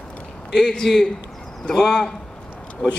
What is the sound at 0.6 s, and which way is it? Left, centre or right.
A man's voice, centre.